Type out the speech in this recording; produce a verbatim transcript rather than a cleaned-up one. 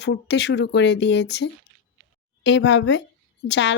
ফুটতে শুরু করে দিয়েছে। এভাবে জাল।